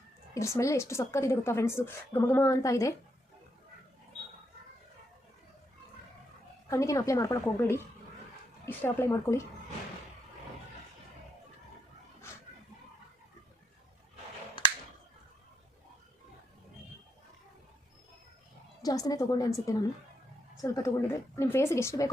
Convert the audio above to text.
ಇದ್ರ ಸ್ಮೆಲ್ ಎಷ್ಟು ಸಕ್ಕತ್ತಿದೆ ಗೊತ್ತಾ ಫ್ರೆಂಡ್ಸು, ಘಮ ಘಮ ಅಂತ ಇದೆ. ಕಣ್ಣಿಗೆ ಅಪ್ಲೈ ಮಾಡ್ಕೊಳಕ್ಕೆ ಹೋಗಬೇಡಿ, ಇಷ್ಟ ಅಪ್ಲೈ ಮಾಡ್ಕೊಳ್ಳಿ. ಜಾಸ್ತಿನೇ ತೊಗೊಂಡೆ ಅನಿಸುತ್ತೆ ನಾನು, ಸ್ವಲ್ಪ ತೊಗೊಂಡಿದ್ದೆ. ನಿಮ್ಮ ಫೇಸಿಗೆ ಎಷ್ಟು ಬೇಕೋ.